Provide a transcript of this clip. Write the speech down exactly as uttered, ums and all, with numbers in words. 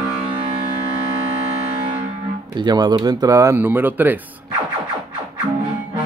El llamador de entrada número tres.